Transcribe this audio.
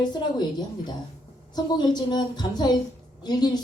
쓰라고 얘기합니다. 성공일지는 감사일기일.